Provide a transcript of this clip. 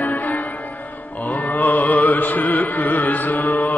Aşık.